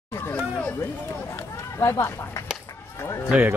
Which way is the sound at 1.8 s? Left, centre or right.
Left.